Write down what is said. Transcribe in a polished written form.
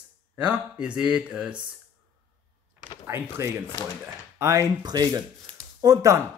Ja, ihr seht es. Einprägen, Freunde. Einprägen. Und dann.